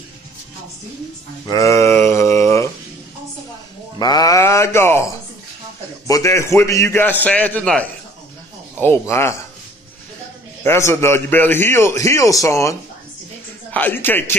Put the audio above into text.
My God. But that whipping you got Saturday night. Oh, my. That's another. You better heal, son. How you can't kick.